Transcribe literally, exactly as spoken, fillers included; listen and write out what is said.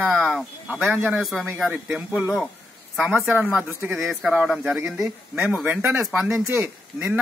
అభయాంజనేయ స్వామి గారి టెంపుల్లో సమస్యలను మా దృష్టికి తీసుకురావడం జరిగింది. మేము వెంటనే స్పందించి నిన్న.